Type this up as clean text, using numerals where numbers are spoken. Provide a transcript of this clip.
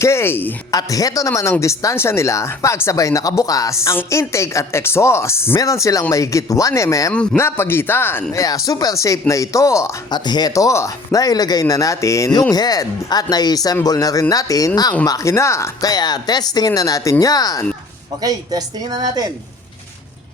At heto naman ang distansya nila pagsabay nakabukas ang intake at exhaust. Meron silang mahigit 1 mm na pagitan. Kaya super safe na ito. At heto, nailagay na natin yung head at nai-assemble na rin natin ang makina. Kaya testingin na natin yan. Okay, testingin na natin.